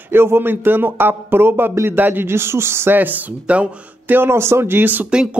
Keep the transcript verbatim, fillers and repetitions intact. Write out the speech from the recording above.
eu vou aumentando a probabilidade de sucesso. Então, tenham noção disso, tem